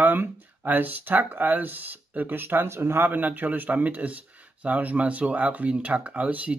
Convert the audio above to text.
Als Tack, als gestanzt und habe natürlich, damit es, sage ich mal so, auch wie ein Tack aussieht,